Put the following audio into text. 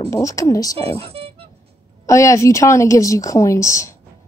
Both come to Sayo. Oh yeah, if you taunt, it gives you coins.